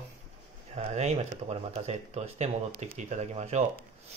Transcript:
じゃあね、今ちょっとこれまたセットして戻ってきていただきましょう。